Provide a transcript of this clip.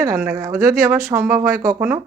রান্না, যদি আবার সম্ভব হয় কখনো।